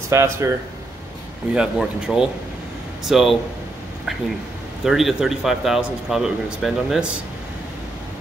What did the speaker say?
Faster, we have more control. So, I mean, 30 to 35,000 is probably what we're going to spend on this.